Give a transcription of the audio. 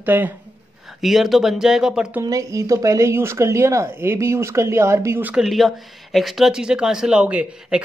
है। ईयर तो बन जाएगा, पर तुमने ई तो पहले यूज़ कर लिया ना, ए भी यूज़ कर लिया, आर भी यूज़ कर लिया, एक्स्ट्रा चीज़ें कहाँ से लाओगे?